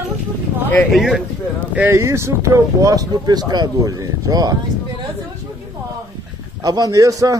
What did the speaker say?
É isso que eu gosto do pescador, gente, ó. A esperança é o último que morre. A Vanessa.